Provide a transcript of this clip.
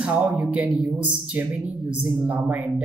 How you can use Gemini using LlamaIndex.